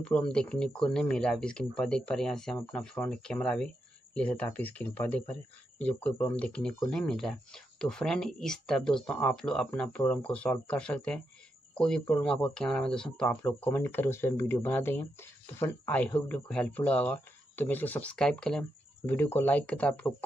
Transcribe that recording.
Problem देखने को नहीं मिल रहा है। आप स्क्रीन पर देख पा रहे हैं, यहाँ से हम अपना फ्रंट कैमरा भी ले सकते हैं। आप स्क्रीन पर देख पा रहे हैं मुझे कोई प्रॉब्लम देखने को नहीं मिल रहा है। तो फ्रेंड इस तरह दोस्तों आप लोग अपना प्रॉब्लम को सॉल्व कर सकते हैं। कोई भी प्रॉब्लम आपको कैमरा में दोस्तों तो आप लोग कमेंट करें, उस पर हम वीडियो बना देंगे। तो friend I hope video को हेल्पफुल होगा। तो मेरे को सब्सक्राइब करें, वीडियो को लाइक करें आप लोग।